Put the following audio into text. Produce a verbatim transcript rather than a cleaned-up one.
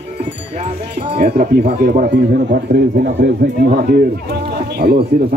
Entra Pim Vaqueiro, bora Pim, vem no quatro três, vem na três, vem Pim Vaqueiro. Alô, Silas.